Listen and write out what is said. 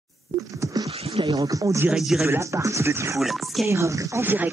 Skyrock en direct de l'appart de Difool. Skyrock en direct.